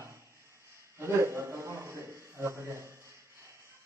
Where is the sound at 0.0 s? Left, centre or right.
Right.